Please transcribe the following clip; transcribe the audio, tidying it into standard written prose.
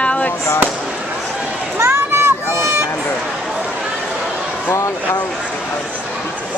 Alex. Alexander. Come on.